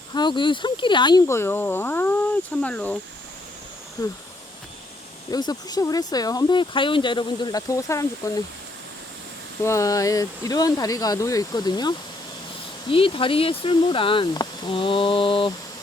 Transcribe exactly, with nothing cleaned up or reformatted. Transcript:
아, 여기 산길이 아닌 거요. 아, 참말로. 응. 여기서 푸시업을 했어요. 엄마 가요, 이제 여러분들. 나 더워 사람 죽겠네. 와, 예, 이러한 다리가 놓여 있거든요. 이 다리의 쓸모란, 어,